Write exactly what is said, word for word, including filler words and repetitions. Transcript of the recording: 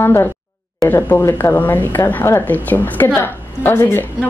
Alcohol de República Dominicana. Ahora te chumas. ¿Qué tal? No, Horrible. No.